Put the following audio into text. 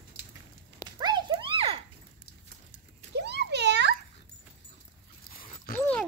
Buddy, come here. Come here, Bear. Come here.